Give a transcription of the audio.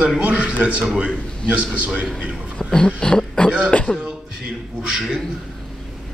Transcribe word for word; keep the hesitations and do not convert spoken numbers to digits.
Можешь взять с собой несколько своих фильмов? Я взял фильм «Кувшин».